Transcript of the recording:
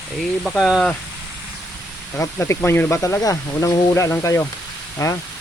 Eh baka natikman nyo na ba talaga? Unang hula lang kayo. Ha?